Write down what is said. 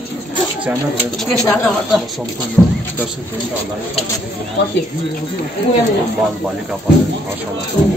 Channel हेरेर बस्नुभएका सम्पूर्ण दर्शकवृन्दहरूलाई आजदेखि हामी बाल बालिका पाठशालाको।